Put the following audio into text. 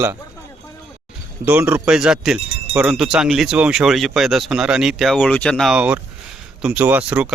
2 रुपये जातील, परंतु चांगलीच वंशावळीची पैदास होणार आणि त्या वळूच्या नावावर तुमचं वासरू.